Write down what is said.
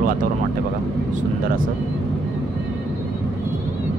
वातावरण वाटतंय बघा, सुंदर असं.